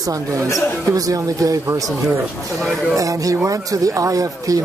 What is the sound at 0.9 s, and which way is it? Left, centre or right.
Speech, right.